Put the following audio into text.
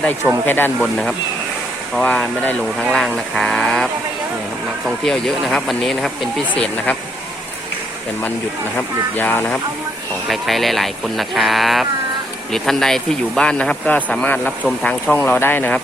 ได้ชมแค่ด้านบนนะครับ เพราะว่าไม่ได้ลงข้างล่างนะครับนี่ครับนักท่องเที่ยวเยอะนะครับ วันนี้นะครับเป็นพิเศษนะครับ เป็นวันหยุดนะครับ หยุดยาวนะครับ ของใครๆหลาย ๆ คนนะครับ หรือท่านใดที่อยู่บ้านนะครับ ก็สามารถรับชมทางช่องเราได้นะครับ